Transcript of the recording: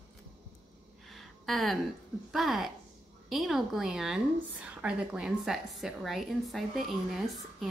But anal glands are the glands that sit right inside the anus.